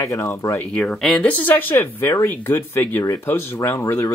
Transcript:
Dragunov right here. And this is actually a very good figure. It poses around really, really